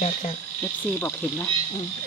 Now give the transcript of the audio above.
FC บอกเห็นไหม